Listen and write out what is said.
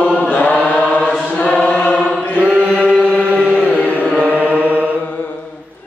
Dać nam tyle.